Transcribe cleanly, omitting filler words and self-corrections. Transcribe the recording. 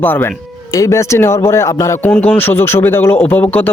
পারবেন। এই ব্যাচটি নেওয়ার পরে আপনারা কোন কোন সুযোগ সুবিধাগুলো উপভোগ করতে